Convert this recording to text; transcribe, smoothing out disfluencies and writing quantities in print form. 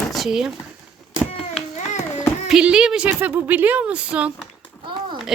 Açayım. Pilliymiş Efe bu, biliyor musun? Aa.